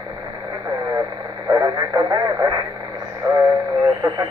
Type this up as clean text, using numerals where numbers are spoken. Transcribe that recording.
Elle est tomber, Rachid.